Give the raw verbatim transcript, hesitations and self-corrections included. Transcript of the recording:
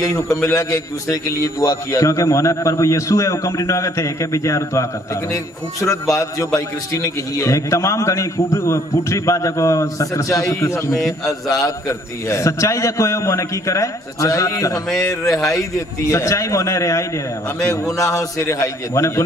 यही हुक्म मिला कि एक दूसरे के लिए दुआ किया। क्योंकि मोने प्रभु यीशु है हुक्म ॾिनो आहे त एक बीजे हारू दुआ करता। लेकिन एक खूबसूरत बात जो भाई क्रिस्टी ने कही है, एक तमाम घणी खूब पूठरी बात जेको सच्चाई हमें आजाद करती है। सच्चाई जेको है मोने की करे? सच्चाई हमें रिहाई देती है। सच्चाई मोने रिहाई दे, हमें गुनाहों से रिहाई देती है। मोने।